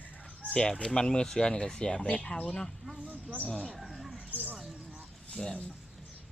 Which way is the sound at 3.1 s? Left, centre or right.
Right.